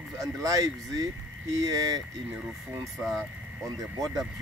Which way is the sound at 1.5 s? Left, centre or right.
Right.